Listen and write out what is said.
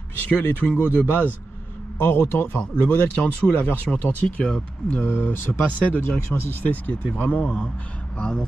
Puisque les Twingo de base, enfin le modèle qui est en dessous, la version authentique, se passait de direction assistée, ce qui était vraiment un